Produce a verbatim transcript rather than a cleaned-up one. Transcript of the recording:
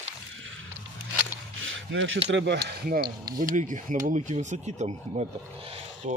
Ну, якщо треба на великій, на великій висоті, там метр, то.